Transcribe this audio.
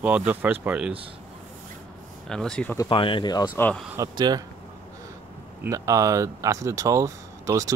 Well, the first part is. And let's see if I can find anything else. Oh, up there. After the 12, those two.